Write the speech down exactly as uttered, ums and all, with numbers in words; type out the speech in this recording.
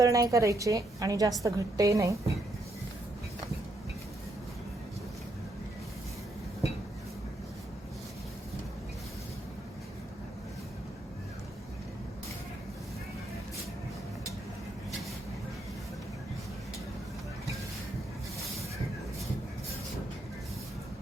नाही करायचे आणि जास्त घट्टही नाही.